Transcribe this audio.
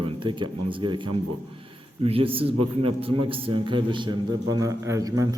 Tek yapmanız gereken bu. Ücretsiz bakım yaptırmak isteyen kardeşlerim de bana Ercüment.